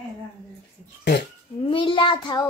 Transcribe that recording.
मिला था।